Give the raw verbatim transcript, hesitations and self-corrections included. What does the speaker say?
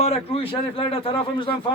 Mübarek ruh-i şeriflerine tarafımızdan.